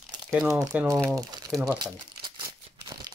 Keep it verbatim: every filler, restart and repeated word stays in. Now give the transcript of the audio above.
qué no, qué no, qué nos va a salir.